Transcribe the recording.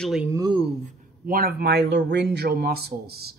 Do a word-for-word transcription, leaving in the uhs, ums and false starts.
Move one of my laryngeal muscles.